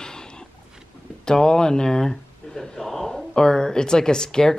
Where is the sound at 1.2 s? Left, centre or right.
Centre.